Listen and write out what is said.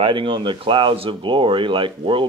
Riding on the clouds of glory like World